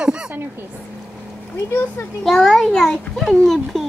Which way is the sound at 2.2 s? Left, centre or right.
Centre.